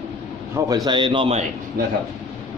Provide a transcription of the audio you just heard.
เฮาค่อยใส่หน่อไม้นะครับ